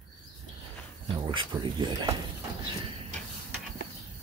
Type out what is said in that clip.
That works pretty good.